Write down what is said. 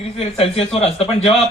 सेल्सिअसवर असतं, पण जेव्हा.